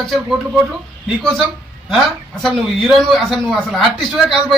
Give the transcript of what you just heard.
లక్షలు కోట్లు కోట్లు నీకోసం. అసలు నువ్వు హీరోయిన్, అసలు నువ్వు అసలు ఆర్టిస్ట్వే కాదు.